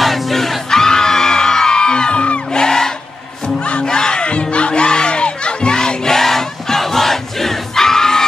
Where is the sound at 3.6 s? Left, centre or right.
Left.